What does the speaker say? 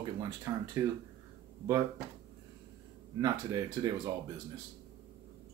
At lunchtime too, but not today. Today was all business.